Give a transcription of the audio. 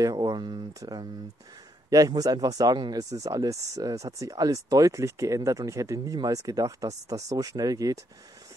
Und ja, ich muss einfach sagen, es hat sich alles deutlich geändert und ich hätte niemals gedacht, dass das so schnell geht.